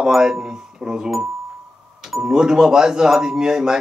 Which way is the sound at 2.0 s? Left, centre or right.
Centre.